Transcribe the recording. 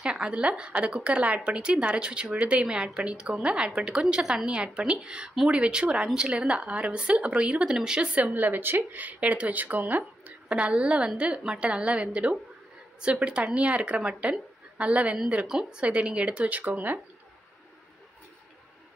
அதில் அதை குக்கரில் ஆட் பண்ணிவிட்டு இந்த அரைச்சி வச்ச விழுதையுமே ஆட் பண்ணிக்கோங்க. ஆட் பண்ணிட்டு கொஞ்சம் தண்ணி ஆட் பண்ணி மூடி வச்சு ஒரு 5லேருந்து 6 விசில், அப்புறம் 20 நிமிஷம் சிம்மில் வச்சு எடுத்து வச்சுக்கோங்க. இப்போ நல்லா வந்து மட்டன் நல்லா வெந்துடும். ஸோ இப்படி தண்ணியாக இருக்கிற மட்டன் நல்லா வெந்திருக்கும். ஸோ இதை நீங்கள் எடுத்து வச்சுக்கோங்க.